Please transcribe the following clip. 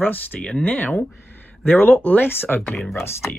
Rusty, and now they're a lot less ugly and rusty.